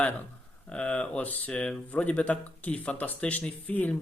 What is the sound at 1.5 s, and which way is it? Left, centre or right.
Speech, centre.